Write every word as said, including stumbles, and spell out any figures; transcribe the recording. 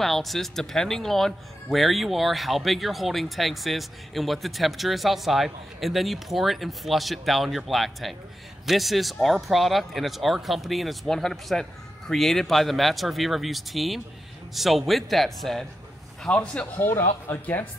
Ounces, depending on where you are, how big your holding tanks is, and what the temperature is outside, and then you pour it and flush it down your black tank. This is our product, and it's our company, and it's one hundred percent created by the Matt's R V Reviews team. So with that said, how does it hold up against